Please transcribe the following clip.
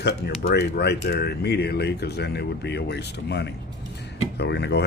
Cutting your braid right there immediately, because then it would be a waste of money. So we're going to go ahead.